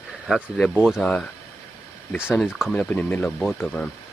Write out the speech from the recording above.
Actually, they both are, the sun is coming up in the middle of both of them.